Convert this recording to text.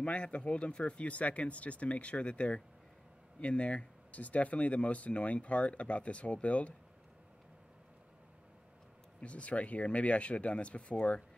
You might have to hold them for a few seconds just to make sure that they're in there. This is definitely the most annoying part about this whole build. Is this right here, and maybe I should have done this before.